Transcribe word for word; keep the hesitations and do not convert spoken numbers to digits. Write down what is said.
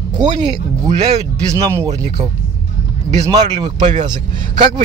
Кони гуляют без намордников, без марлевых повязок. Как вы